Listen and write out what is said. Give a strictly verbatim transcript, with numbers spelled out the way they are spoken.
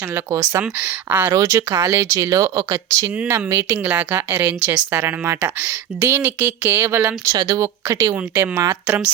కోసం ఆ రోజు కాలేజీలో ఒక చిన్న మీటింగ్ లాగా అరేంజ్ చేస్తారనమాట. దీనికి కేవలం చదువు ఒక్కటి ఉంటే మాత్రం.